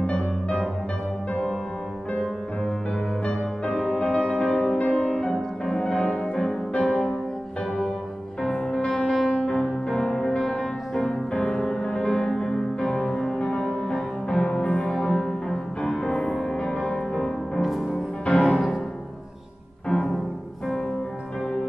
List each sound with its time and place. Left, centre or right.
0.0 s music: left
3.3 s music: centre
5.1 s music: centre
8.4 s music: centre
17.6 s music: centre
18.2 s music: centre